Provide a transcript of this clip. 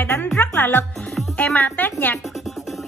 Đánh rất là lực. Em test nhạc.